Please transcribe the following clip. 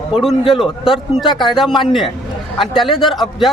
पडून गेलो तर तुमचा कायदा मान्य आहे आणि त्याला जर अपघात.